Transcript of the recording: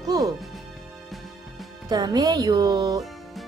그 다음에 요